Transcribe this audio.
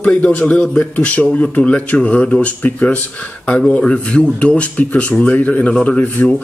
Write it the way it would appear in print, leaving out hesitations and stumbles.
Play those a little bit to show you, to let you hear those speakers. I will review those speakers later in another review.